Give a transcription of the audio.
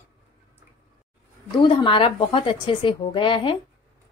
दूध हमारा बहुत अच्छे से हो गया है।